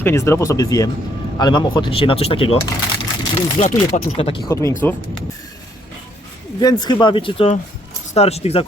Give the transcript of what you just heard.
Niezdrowo sobie zjem, ale mam ochotę dzisiaj na coś takiego. Więc wlatuje paczuszka takich hot wingsów. Więc chyba, wiecie co, starczy tych zakupów.